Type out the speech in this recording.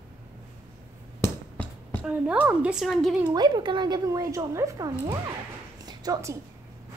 I know, I'm guessing I'm giving away, but I'm giving away a Jolt Nerf gun, yeah. Jolty.